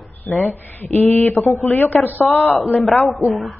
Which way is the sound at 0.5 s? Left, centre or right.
Left.